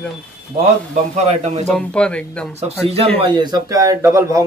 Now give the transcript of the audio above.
बहुत bumper item है, bumper एकदम, सब सीजन वाइज है, सब क्या है डबल भाव।